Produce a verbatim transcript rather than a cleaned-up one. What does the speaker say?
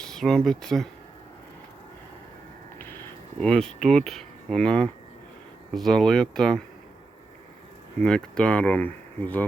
Робиться. Ось тут вона залита нектаром.